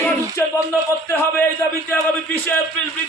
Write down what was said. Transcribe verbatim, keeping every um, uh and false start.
উচ্ছেদ বন্ধ করতে হবে। এই দাবিতে আগামী বিশে এপ্রিল।